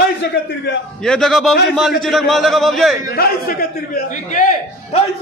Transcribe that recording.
250 रुपया। ये देखो बाबूजी माल नीचे तक माल देखो बाबूजी। 250 रुपया।